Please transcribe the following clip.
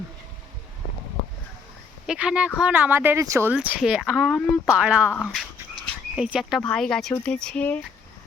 এখানে এখন আমাদের চলছে আম পাড়া। এই যে একটা ভাই গাছে উঠেছে।